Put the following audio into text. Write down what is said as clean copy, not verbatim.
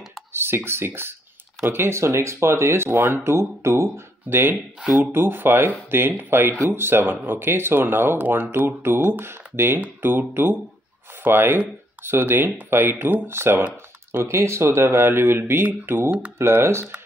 6 6. Okay, so next path is 1 to 2, then 2 to 5, then 5 to 7. Okay, so now 1 to 2, then 2 to 5, so then 5 to 7. Okay, so the value will be 2 plus